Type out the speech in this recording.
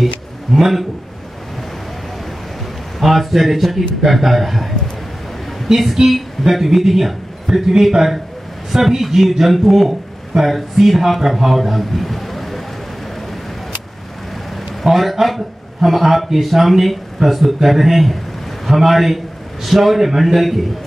मन को आश्चर्यचकित करता रहा है। इसकी गतिविधियां पृथ्वी पर सभी जीव जंतुओं पर सीधा प्रभाव डालती है। और अब हम आपके सामने प्रस्तुत कर रहे हैं हमारे सौर मंडल के।